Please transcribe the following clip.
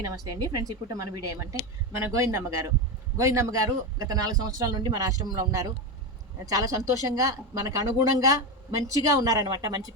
నమస్తే అండి ఫ్రెండ్స్. ఇప్పుడు మన వీడియో ఏమంటే మన గోవిందమ్మ గారు గత 4 సంవత్సరాల నుండి మన ఆశ్రమంలో ఉన్నారు. చాలా సంతోషంగా మనకు అనుగుణంగా మంచిగా ఉన్నారనమాట. మంచి.